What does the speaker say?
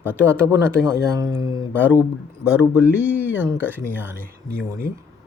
Lepas tu ataupun nak tengok yang baru baru beli, yang kat sini ha ni, new ni.